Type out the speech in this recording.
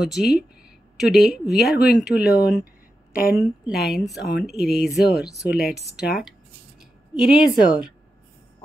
Today we are going to learn 10 lines on eraser. So let's start. Eraser.